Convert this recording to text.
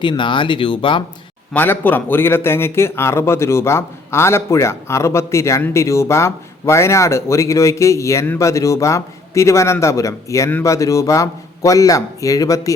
4 രൂപ. മലപ്പുറം 1 കിലോ തേങ്ങയ്ക്ക് 60 രൂപ. ആലപ്പുഴ 62 രൂപ. വയനാട് 1 കിലോയ്ക്ക് 80 രൂപ. തിരുവനന്തപുരം 80 രൂപ. കൊല്ലം 70.